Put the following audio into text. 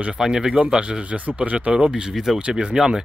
Że fajnie wyglądasz, że super, że to robisz, widzę u ciebie zmiany.